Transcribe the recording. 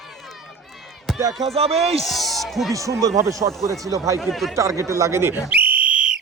দেখা যাবে, ইস, খুবই সুন্দরভাবে শট করেছিল ভাই, কিন্তু টার্গেটে লাগেনি।